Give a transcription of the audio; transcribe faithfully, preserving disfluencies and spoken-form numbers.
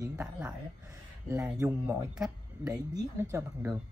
Diễn tả lại là dùng mọi cách để giết nó cho bằng được.